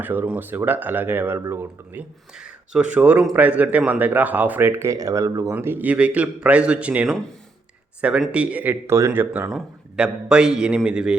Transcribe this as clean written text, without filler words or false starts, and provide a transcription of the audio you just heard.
Showroom వస్తే కూడా అలాగే అవైలబుల్గా ఉంటుంది. So showroom price కంటే మన దగ్గర హాఫ్ రేట్కే అవైలబుల్గా ఉంది. ఈ వెహికల్ ప్రైస్ వచ్చి నేను 78,000 చెప్తున్నాను, 78,000.